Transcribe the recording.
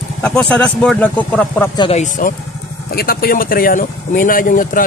Tapos sa dashboard, nagkukurap-kurap siya guys. Oh. Pakita po yung baterya, no? Humina yung neutral.